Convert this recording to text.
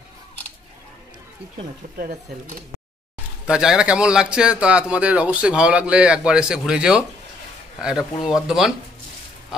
কিছু না, ছোট্ট একটা সেলফি। তা জায়গাটা কেমন লাগছে তা তোমাদের অবশ্যই ভালো লাগলে একবার এসে ঘুরে যেও। এটা পূর্ব বর্ধমান।